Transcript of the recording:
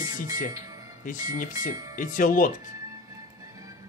Эти лодки.